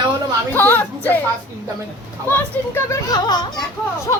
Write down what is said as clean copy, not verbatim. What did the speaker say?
হলো আমি খাওয়াচ্ছে। ফেসবুকে ফার্স্ট ইনকামের খাওয়া। ফার্স্ট ইনকামের খাওয়া। দেখো। সব।